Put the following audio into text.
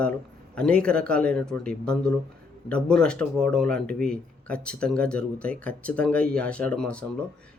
అనేక రకాలైనటువంటి ఇబ్బందులు, డబ్బు నష్టపోవడం లాంటివి ఖచ్చితంగా జరుగుతాయి. ఖచ్చితంగా ఈ ఆషాఢ మాసంలో.